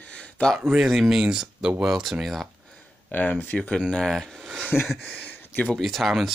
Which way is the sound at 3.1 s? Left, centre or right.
Left.